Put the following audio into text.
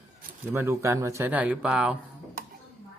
เดี๋ยวมาดูกันว่าใช้ได้หรือเปล่า